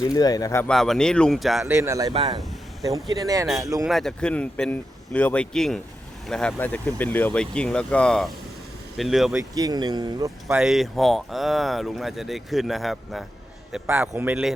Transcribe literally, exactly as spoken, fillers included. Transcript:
เรื่อยๆนะครับ ว่าวันนี้ลุงจะเล่นอะไรบ้าง แต่ผมคิดแน่ๆนะลุงน่าจะขึ้นเป็นเรือไวกิ้งนะครับ น่าจะขึ้นเป็นเรือไวกิ้งแล้วก็ เป็นเรือไวกิ้งหนึ่งรถไฟเหาะเออลุงน่าจะได้ขึ้นนะครับนะแต่ป้าคงไม่เล่น